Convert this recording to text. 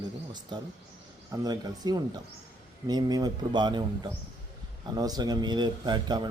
లేదు, వస్తారు, అందరం కలిసి ఉంటాం. మేము ఎప్పుడు బాగానే ఉంటాం. అనవసరంగా మీరే బ్యాడ్ కామెంట్.